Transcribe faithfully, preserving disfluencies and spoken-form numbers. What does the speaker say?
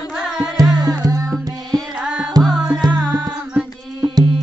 घर मेरा हो राम जी।